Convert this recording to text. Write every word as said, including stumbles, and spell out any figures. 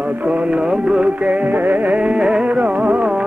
কোন বুকে।